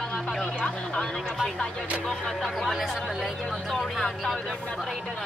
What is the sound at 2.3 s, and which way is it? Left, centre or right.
Speech, centre.